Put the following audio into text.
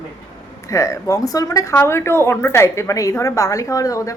হ্যাঁ, বংশোলমোটে খাওয়া একটু অন্য টাইপের, মানে এই ধরনের বাঙালি খাবার ওদের।